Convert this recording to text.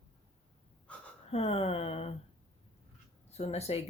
Huh. So na siya.